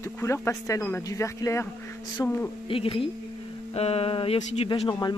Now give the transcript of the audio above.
De couleur pastel, on a du vert clair, saumon et gris. Il y a aussi du beige normalement.